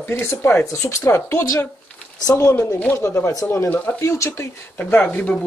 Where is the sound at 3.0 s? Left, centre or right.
Left.